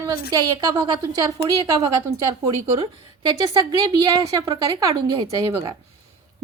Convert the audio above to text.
मग त्या एका भागातून 4 फोडी, एका भागातून 4 फोडी करून त्याच्या सगळे बिया अशा प्रकारे काढून घ्यायचं. हे बघा.